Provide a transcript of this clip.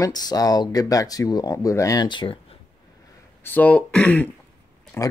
I'll get back to you with an answer. So I